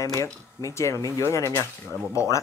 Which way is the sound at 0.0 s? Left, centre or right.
Left.